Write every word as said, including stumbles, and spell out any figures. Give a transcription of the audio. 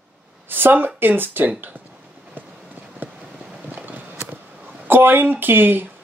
Some instant. Coin की।